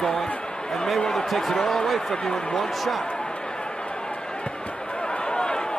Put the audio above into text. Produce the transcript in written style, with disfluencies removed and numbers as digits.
Going, and Mayweather takes it all away from you in one shot.